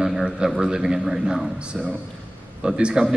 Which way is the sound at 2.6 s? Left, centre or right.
Centre.